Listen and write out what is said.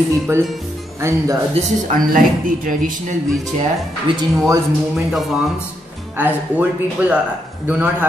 People, and this is unlike the traditional wheelchair, which involves movement of arms, as old people do not have.